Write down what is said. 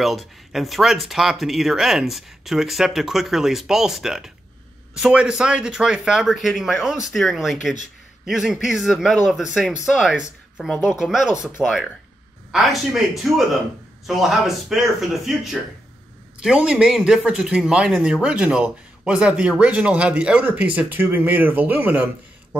And threads topped in either ends to accept a quick release ball stud. So I decided to try fabricating my own steering linkage using pieces of metal of the same size from a local metal supplier. I actually made two of them, so I'll have a spare for the future. The only main difference between mine and the original was that the original had the outer piece of tubing made out of aluminum, where